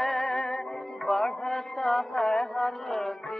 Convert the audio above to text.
बढ़ता है हर।